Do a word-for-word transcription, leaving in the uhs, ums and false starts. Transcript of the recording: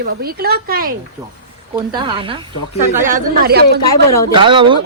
बाबू, इकडं बघ काय. कोणता हा ना, सकाळी अजून भारी आपण. काय भरवते? काय बाबू?